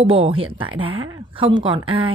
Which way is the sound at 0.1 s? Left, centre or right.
Right.